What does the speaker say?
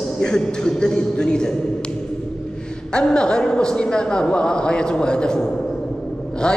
Iḥudd ḥuddat i ddunit-ad. أما غير المسلم ما هو غايته وهدفه؟